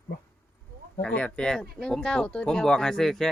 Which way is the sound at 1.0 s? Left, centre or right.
Centre.